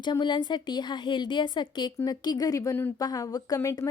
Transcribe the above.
तुमच्या मुलांसाठी हा हेल्दी असा केक नक्की घरी बनवून पहा व कमेंटमध्ये.